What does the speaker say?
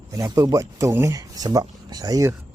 Kenapa buat tong ni? Sebab saya